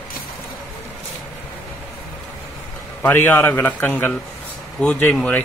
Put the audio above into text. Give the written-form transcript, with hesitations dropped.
பரிகார விளக்கங்கள், பூஜை முறை.